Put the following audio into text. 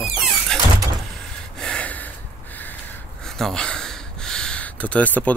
O kurde. No. To jest to.